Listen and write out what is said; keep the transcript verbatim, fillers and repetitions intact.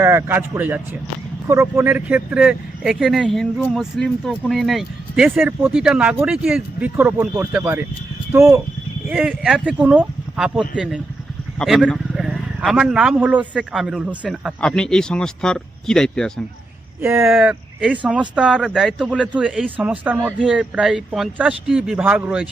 কাজ করে যাচ্ছে। বৃক্ষরোপণের ক্ষেত্রে এখানে হিন্দু মুসলিম তো কোনো নেই, দেশের প্রতিটা নাগরিকই বৃক্ষরোপণ করতে পারে, তো এ- এতে কোনো আপত্তি নেই। এবার আপনার নাম? আমার নাম হলো শেখ আমিরুল হোসেন আত্তার। আপনি এই সংস্থার কি দায়িত্বে আছেন? এ, এই সংস্থার দায়িত্ব বলে তো এই সংস্থার মধ্যে প্রায় পঞ্চাশটি বিভাগ রয়েছে।